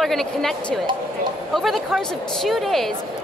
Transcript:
Are going to connect to it. Over the course of 2 days,